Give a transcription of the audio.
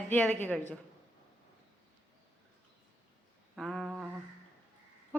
മര്യാദയ്ക്ക് കഴിച്ചു. ആ.